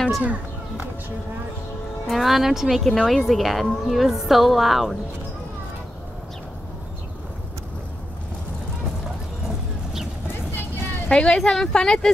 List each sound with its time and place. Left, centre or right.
0.2 s speech: centre
2.0 s a woman's voice: centre
11.1 s speech: centre